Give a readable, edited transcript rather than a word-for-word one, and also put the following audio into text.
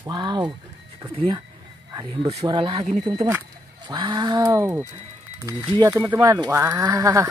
Wow, sepertinya ada yang bersuara lagi nih teman-teman. Wow, ini dia teman-teman. Wow.